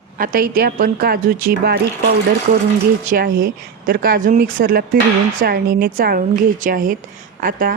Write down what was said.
आता इथे आपण काजूची बारीक पावडर करून घ्यायची आहे. तर काजू मिक्सरला फिरवून चाळणीने चाळून घ्यायचे आहेत. आता.